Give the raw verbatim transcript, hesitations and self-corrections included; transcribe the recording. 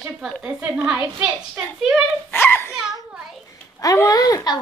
Should put this in high pitched and see what it sounds like. I want.